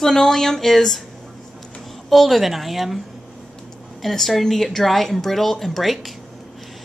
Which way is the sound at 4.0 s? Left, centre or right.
Centre.